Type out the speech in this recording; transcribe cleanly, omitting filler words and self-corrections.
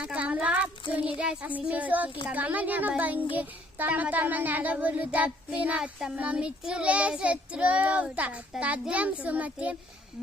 కమలాప్తుని రశ్మి సోకి కమలిన భంగి తమ తమ నడవులు తప్పిన తమ మిత్రులే శత్రువులవుత తథ్యం సుమతి.